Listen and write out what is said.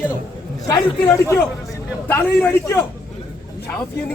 കഴുത്തിലടിക്കോ, തലയിലടിക്കോ? ഷാഫിയെ.